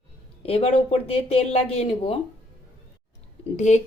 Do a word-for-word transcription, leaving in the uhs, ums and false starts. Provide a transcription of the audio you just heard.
এবার ওপর দিয়ে তেল লাগিয়ে নেব। ঢেকে।